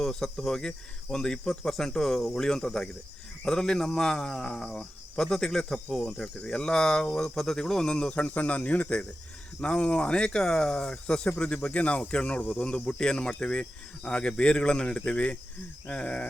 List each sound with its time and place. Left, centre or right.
0.0 s speech: centre